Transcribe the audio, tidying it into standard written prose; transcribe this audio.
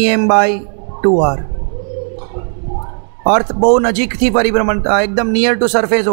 M by 2R. Earth બહુ નજીકથી પરિભ્રમણ, એકદમ near two surface.